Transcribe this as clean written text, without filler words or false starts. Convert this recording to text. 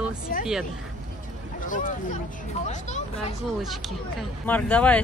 Велосипедах. Прогулочки. Марк, давай.